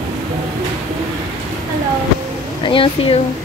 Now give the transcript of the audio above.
Hello. 안녕하세요.